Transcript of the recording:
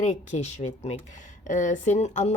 Keşfetmek. Senin